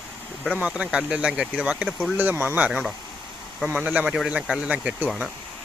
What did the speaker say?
ഇവിടെ മാത്രം കല്ലെല്ലാം കെട്ടിയത്, ബാക്കി ഫുള്ള് ഇത് മണ്ണായിരുന്നു കേട്ടോ. ഇപ്പം മണ്ണെല്ലാം മാറ്റി ഇവിടെ എല്ലാം കല്ലെല്ലാം കെട്ടുവാണ്.